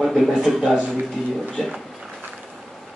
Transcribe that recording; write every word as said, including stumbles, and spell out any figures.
What the method does with the object.